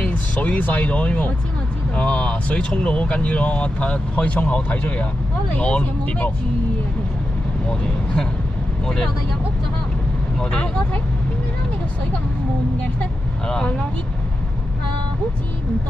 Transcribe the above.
水細咗啫喎。我知我知道。啊，水沖到好緊要咯，我睇開窗口睇出嚟啊。我嚟嗰時冇咩注意啊，其實。我哋直頭就入屋咗。我哋但係我睇點解啦？你個水咁悶嘅？係啦。係咯。啊，好似唔。